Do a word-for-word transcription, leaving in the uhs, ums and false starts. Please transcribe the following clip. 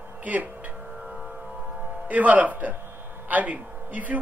kept ever after. I mean, if you